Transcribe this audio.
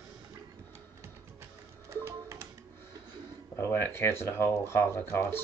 But when it came to the whole Heart of Cards.